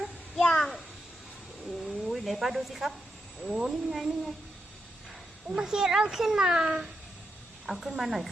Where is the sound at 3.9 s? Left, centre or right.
Centre.